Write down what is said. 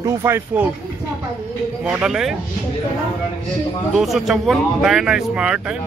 254 model है, 254 Diana smart है।